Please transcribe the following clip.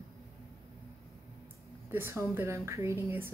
This home that I'm creating is